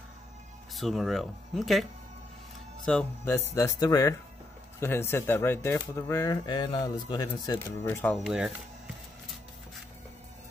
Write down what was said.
Azumarill. Okay, so that's the rare. Let's go ahead and set that right there for the rare, and let's go ahead and set the reverse holo there.